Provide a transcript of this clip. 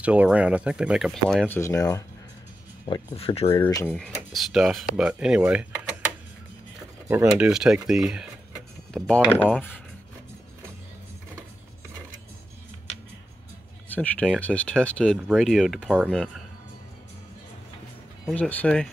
Still around. I think they make appliances now, like refrigerators and stuff. But anyway, what we're going to do is take the bottom off. It's interesting. It says tested radio department. What does that say?